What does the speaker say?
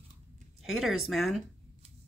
Haters, man.